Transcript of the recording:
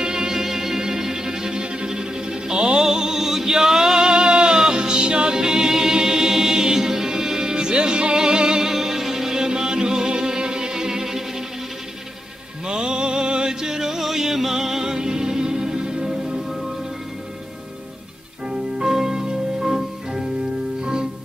آگه شوی ز حال من و ماجرای من.